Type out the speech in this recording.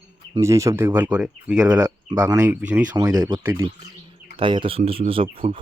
নিজেই সব দেখভাল করে, বিকেলবেলা বাগানের পিছনেই সময় দেয় প্রত্যেক দিন। তাই এত সুন্দর সুন্দর সব ফুল।